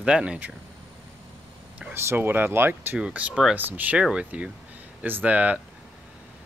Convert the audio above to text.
That nature. So what I'd like to express and share with you is that